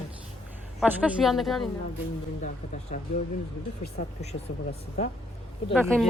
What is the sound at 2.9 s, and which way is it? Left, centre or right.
Speech, left.